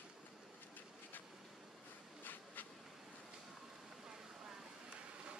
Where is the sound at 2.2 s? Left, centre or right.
Left.